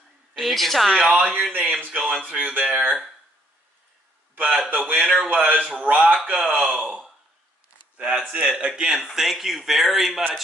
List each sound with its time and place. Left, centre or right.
0.4 s speech: centre
1.5 s a man's voice: right
1.9 s speech: right
4.4 s a man's voice: right
8.2 s speech: centre
9.0 s speech: centre